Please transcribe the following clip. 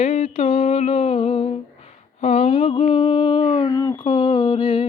তোলো আগুন করে।